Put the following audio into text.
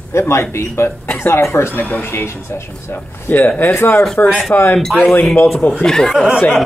It might be, but it's not our first negotiation session, so. Yeah, and it's not our first time billing multiple people for the same